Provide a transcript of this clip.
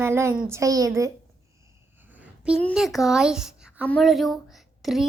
നല്ല എൻജോയ് ചെയ്ത്. പിന്നെ ഗായ്സ്, നമ്മളൊരു 3